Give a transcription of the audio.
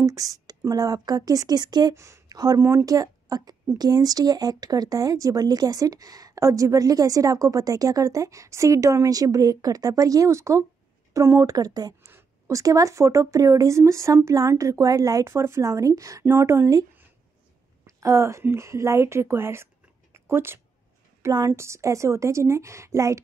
मतलब आपका किस किस के हार्मोन के अगेंस्ट ये एक्ट करता है जिबरेलिक एसिड। और जिबरेलिक एसिड आपको पता है क्या करता है, seed dormancy break करता है, पर ये उसको प्रमोट करता है। उसके बाद photoperiodism, some plant require light for flowering, not only light requires. कुछ प्लांट्स ऐसे होते हैं जिन्हें लाइट।